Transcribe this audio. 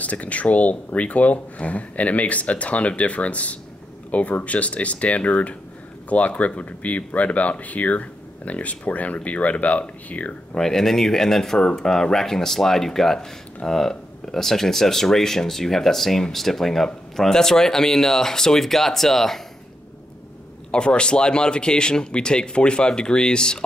To control recoil, and it makes a ton of difference over just a standard Glock grip would be right about here, and then your support hand would be right about here. Right, and then for racking the slide, you've got essentially instead of serrations, you have that same stippling up front. That's right. I mean, so we've got for our slide modification, we take 45 degrees.